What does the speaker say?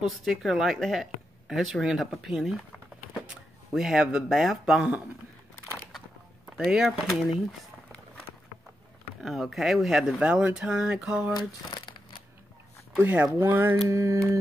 Sticker like that. That's ringing up a penny. We have the bath bomb. They are pennies. Okay, we have the Valentine cards. We have 1,